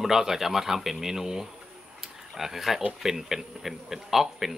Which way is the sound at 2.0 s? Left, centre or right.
Centre.